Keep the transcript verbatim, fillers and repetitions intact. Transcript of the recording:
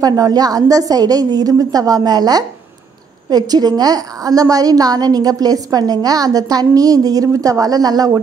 பண்ணோம் இல்லையா, அந்த சைடை இந்த இரும்பு தவா மேலே வச்சிடுங்க. அந்த மாதிரி நானை நீங்கள் ப்ளேஸ் பண்ணுங்கள். அந்த தண்ணியை இந்த இரும்பு தவாவில் நல்லா.